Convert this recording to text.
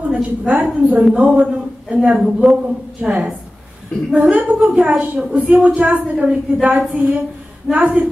Над четвертим зруйнованим енергоблоком ЧАЕС. Ми глибоко вдячні усім учасникам ліквідації наслідків.